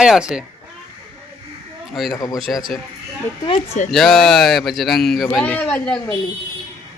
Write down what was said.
আছে, ওই দেখো বসে আছে। দেখতে পাচ্ছে? জয় বজরঙ্গ বলি। জয় বজরংবলী।